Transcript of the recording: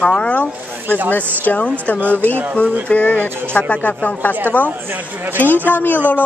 Tomorrow with Miss Jones, the movie here at Tribeca Film Festival. Can you tell me a little